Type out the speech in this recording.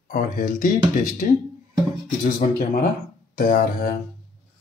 और healthy tasty juice बनके हमारा तैयार है।